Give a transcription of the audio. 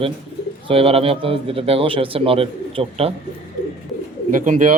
So এবার আমি আপনাদের যেটা দেখাবো সেটা হচ্ছে নরের চোখটা। দেখুন।